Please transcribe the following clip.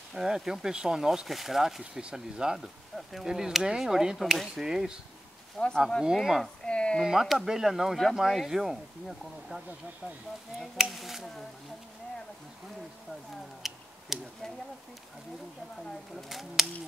É, tem um pessoal nosso que é craque, especializado. Eles vêm, orientam vocês, Nossa, arruma. Vez, não mata abelha não, jamais, viu? Eu tinha colocado a jataí. Jataí não tem problema, né? Mas quando eles fazem a abelha jataí, aquela pequenininha.